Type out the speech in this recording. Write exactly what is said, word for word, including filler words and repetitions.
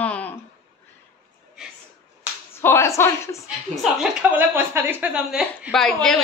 Chocolate খাবলৈ পইচা দি থৈ যাম দে। বাৰ্থডে।